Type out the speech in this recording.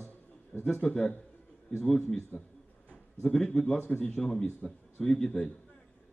З дискотек і з вулиць міста. Заберіть, будь ласка, з нічного міста своїх дітей.